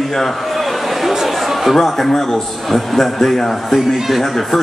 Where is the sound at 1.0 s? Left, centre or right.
Centre.